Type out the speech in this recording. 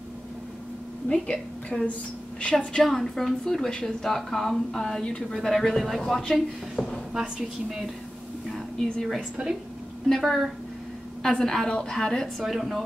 Make it, because Chef John from foodwishes.com, a YouTuber that I really like watching, last week he made easy rice pudding. Never as an adult had it, so I don't know.